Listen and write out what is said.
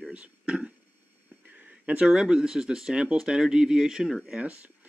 And so remember, this is the sample standard deviation, or S.